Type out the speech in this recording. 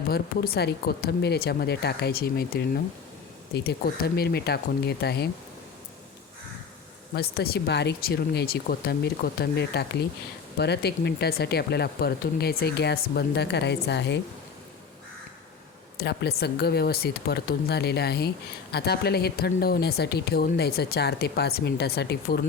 भरपूर सारी कोथिंबीर याच्यामध्ये टाकायची मैत्रिणींनो. तर इथे कोथिंबीर मी टाकून घेत आहे. मस्त अशी बारीक चिरून घ्यायची कोथिंबीर. कोथिंबीर टाकली, परत एक मिनटासाठी आपल्याला परतून घ्यायचं आहे. गॅस बंद करायचा आहे. तर आपलं सगळं व्यवस्थित परतून झालेलं आहे. आता आपल्याला हे थंड होण्यासाठी ठेवून द्यायचं 4 ते 5 मिनटासाठी पूर्ण.